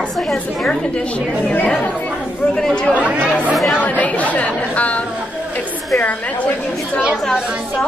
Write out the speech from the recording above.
Also has an air conditioning unit. We're going to do a desalination experiment, taking salt out of salt.